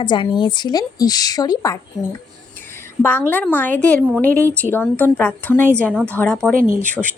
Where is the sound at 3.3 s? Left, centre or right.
Centre.